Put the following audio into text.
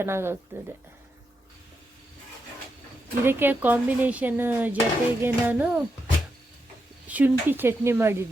ಚೆನ್ನಾಗಾಗ್ತದೆ. ಇದಕ್ಕೆ ಕಾಂಬಿನೇಷನ್ ಜೊತೆಗೆ ನಾನು ಶುಂಠಿ ಚಟ್ನಿ ಮಾಡಿದ್ದೆ.